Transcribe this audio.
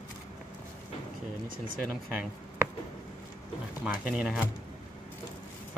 โอเค นี่เซ็นเซอร์น้ำแข็ง มาแค่นี้นะครับ